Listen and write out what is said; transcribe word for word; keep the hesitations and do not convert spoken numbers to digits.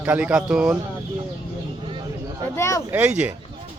কালী কাতল, এই যে।